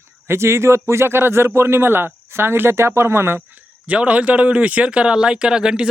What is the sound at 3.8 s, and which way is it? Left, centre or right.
Speech, centre.